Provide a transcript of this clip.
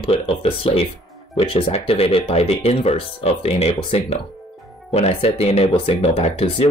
Input of the slave, which is activated by the inverse of the enable signal. When I set the enable signal back to 0,